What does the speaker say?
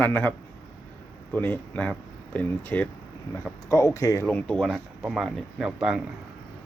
นั้นนะครับ ตัวนี้นะครับเป็นเคสนะครับ ก็โอเคลงตัวนะประมาณนี้แนวตั้ง